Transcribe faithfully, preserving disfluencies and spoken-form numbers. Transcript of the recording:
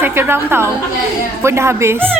Second round tau. Pun dah habis.